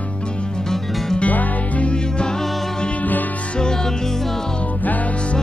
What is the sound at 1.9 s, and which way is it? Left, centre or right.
Music, left.